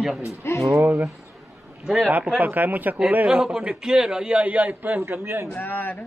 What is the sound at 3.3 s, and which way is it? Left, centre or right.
A man's voice, centre.